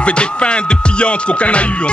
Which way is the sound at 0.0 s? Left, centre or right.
Left.